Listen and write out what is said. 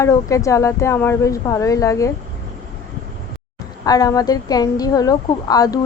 আর ওকে জ্বালাতে আমার বেশ ভালোই লাগে। আর আমাদের ক্যান্ডি হলো খুব আদুরে।